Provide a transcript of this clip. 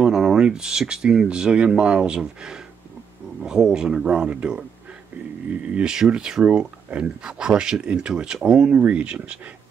I don't need 16 zillion miles of holes in the ground to do it. You shoot it through and crush it into its own regions.